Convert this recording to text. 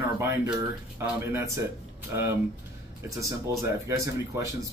Our binder, and that's it. It's as simple as that. If you guys have any questions,